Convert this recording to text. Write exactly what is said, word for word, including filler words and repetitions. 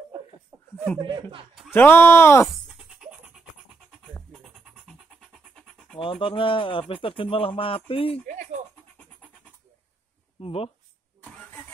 Jos. Motornya habis terjun malah mati. Mbah.